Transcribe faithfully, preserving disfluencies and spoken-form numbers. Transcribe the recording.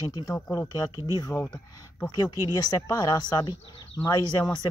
Gente, então eu coloquei aqui de volta, porque eu queria separar, sabe? Mas é uma cebola.